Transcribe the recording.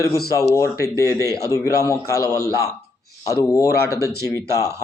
ಎಲ್ಲರಿಗೂ ಸಹ ಹೋರಾಟ ಇದ್ದೇ ಇದೆ. ಅದು ವಿರಾಮ ಕಾಲವಲ್ಲ, ಅದು ಹೋರಾಟದ ಜೀವಿತ.